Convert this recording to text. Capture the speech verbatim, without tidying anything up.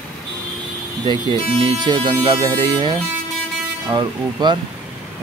देखिए नीचे गंगा बह रही है और ऊपर।